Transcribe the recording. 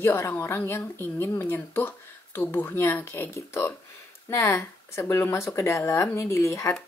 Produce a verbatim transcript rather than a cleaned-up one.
Orang-orang yang ingin menyentuh tubuhnya kayak gitu. Nah, sebelum masuk ke dalam, ini dilihat.